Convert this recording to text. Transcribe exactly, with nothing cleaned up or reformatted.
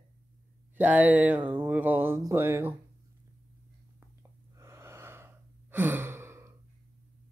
Saturday we're going to play.